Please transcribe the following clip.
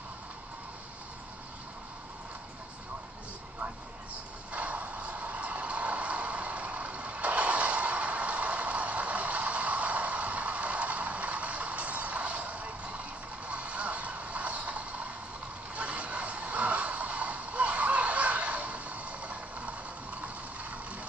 What you guys doing in a city like this? Makes it easy for me, huh?